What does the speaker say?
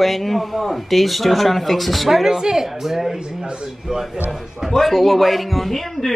Waiting. Dee's still trying to fix his scooter. Where is it? Where is he? That's what we're waiting on.